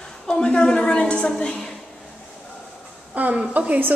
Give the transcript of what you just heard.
Oh my god, I'm gonna run into something. Okay, so.